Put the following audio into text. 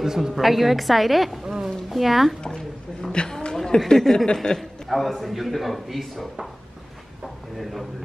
Are you excited? Yeah. Allison, yo te bautizo en el nombre.